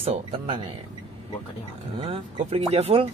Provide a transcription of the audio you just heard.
Iso, tenang ya. Gua gak yakin. Kopling injak full.